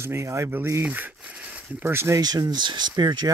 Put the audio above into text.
Me, I believe in First Nations spirituality.